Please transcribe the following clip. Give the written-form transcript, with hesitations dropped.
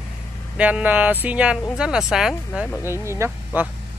Đèn xi nhan cũng rất là sáng. Đấy, mọi người nhìn nhá. Vâng.